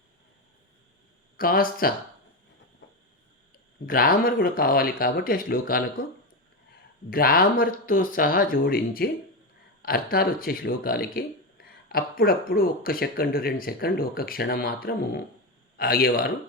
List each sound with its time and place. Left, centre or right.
1.4 s speech: left
3.8 s speech: left
7.1 s speech: left